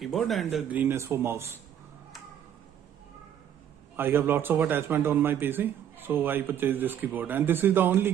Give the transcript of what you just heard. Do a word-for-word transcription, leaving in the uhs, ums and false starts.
Keyboard and green S four mouse. I have lots of attachment on my P C, so I purchased this keyboard, and this is the only